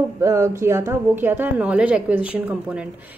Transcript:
किया था वो किया था knowledge acquisition component.